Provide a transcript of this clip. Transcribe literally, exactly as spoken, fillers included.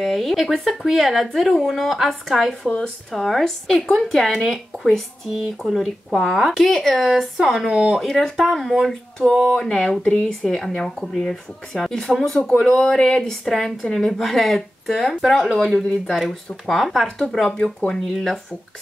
E questa qui è la zero uno A Sky Full of Stars e contiene questi colori qua che eh, sono in realtà molto neutri se andiamo a coprire il fucsia, il famoso colore distraente nelle palette, però lo voglio utilizzare questo qua. Parto proprio con il fucsia.